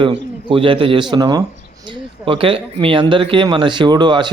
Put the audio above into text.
పూజ అయితే చేస్తున్నాము. ఓకే, మీ అందరికీ మన శివుడు.